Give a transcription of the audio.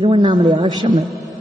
Tiruvannamalai Ashram.